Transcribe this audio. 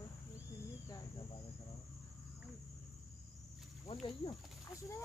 Olha aí, ó.